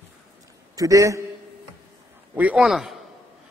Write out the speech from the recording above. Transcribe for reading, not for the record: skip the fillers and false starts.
Today, we honor